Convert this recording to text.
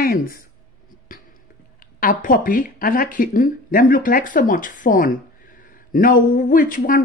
A puppy and a kitten, dem look like so much fun. Now, which one